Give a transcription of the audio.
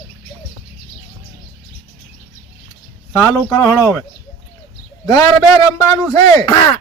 ચાલુ કરો હળો હવે. ગરબે રમવાનું છે.